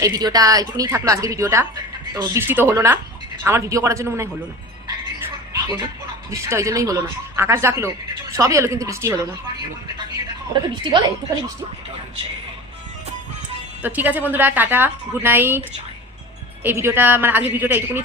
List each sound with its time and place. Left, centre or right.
0.0 s speech: centre
6.3 s speech: centre
10.5 s a woman's voice: centre
13.8 s speech: centre
16.6 s speech: centre